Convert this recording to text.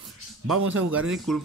Vamos a jugar en el club.